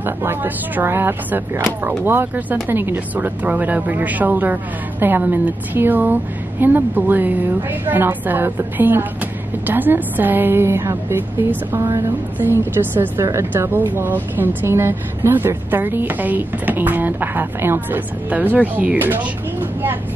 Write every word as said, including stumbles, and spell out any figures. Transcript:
Like the strap, so if you're out for a walk or something, you can just sort of throw it over your shoulder. They have them in the teal, in the blue, and also the pink. It doesn't say how big these are, I don't think. It just says they're a double wall cantina. No, they're thirty-eight and a half ounces. Those are huge.